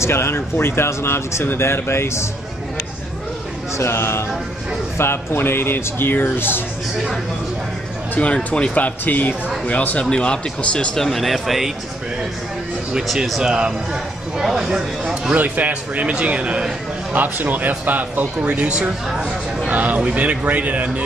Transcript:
It's got 140,000 objects in the database. It's 5.8 inch gears, 225 teeth. We also have a new optical system, an F8, which is really fast for imaging, and an optional F5 focal reducer. We've integrated a new